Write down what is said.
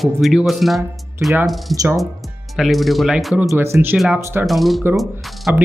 Video पसंद आया तो यार जाओ पहले वीडियो को लाइक करो, दो एसेंशियल ऐप्स था डाउनलोड करो।